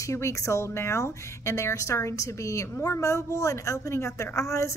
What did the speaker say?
2 weeks old now, and they are starting to be more mobile and opening up their eyes.